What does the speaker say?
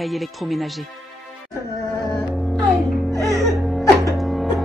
Électroménager.